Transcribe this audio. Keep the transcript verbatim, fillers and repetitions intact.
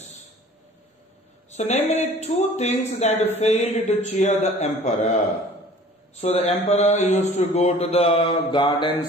So name any two things that failed to cheer the emperor. So the emperor used to go to the gardens.